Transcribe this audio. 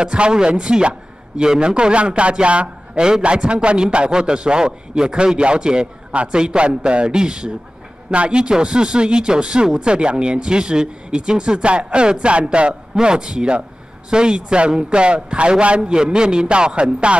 超人气啊，也能够让大家来参观林百货的时候，也可以了解这一段的历史。那1944、1945这2年，其实已经是在二战的末期了，所以整个台湾也面临到很大。